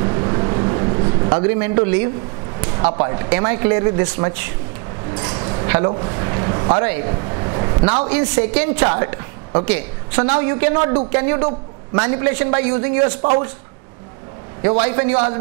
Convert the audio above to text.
Agreement to live apart. Am I clear with this much? Hello? All right. Now in second chart, okay, so now you cannot do, can you do manipulation by using your spouse, your wife and your husband?